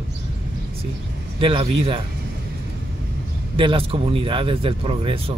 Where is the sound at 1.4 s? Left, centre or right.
Right.